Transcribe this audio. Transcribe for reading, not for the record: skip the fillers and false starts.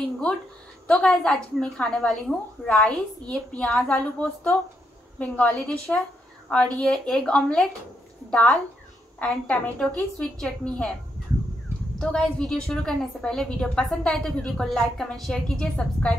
Good. तो guys आज मैं खाने वाली हूँ राइस, ये प्याज आलू पोस्तो बंगाली डिश है, और ये egg omelette, dal and tomato की स्वीट चटनी है। तो गाइस वीडियो शुरू करने से पहले वीडियो पसंद आए तो वीडियो को like comment share कीजिए, सब्सक्राइब।